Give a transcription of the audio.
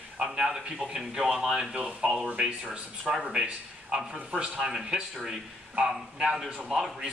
Now that people can go online and build a follower base or a subscriber base for the first time in history, now there's a lot of reasons.